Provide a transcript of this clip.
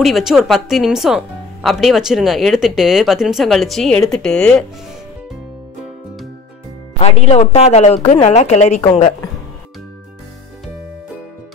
மூடி வச்சு ஒரு 10 நிமிஷம் அப்படியே வச்சுருங்க. எடுத்துட்டு 10 நிமிஷம் கழித்து எடுத்துட்டு அடியில் ஒட்டாத அளவுக்கு நல்லா கிளறிக்கோங்க.